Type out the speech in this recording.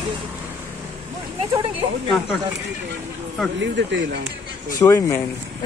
मैं छोड़ूंगी। Leave the tail. Show him, man.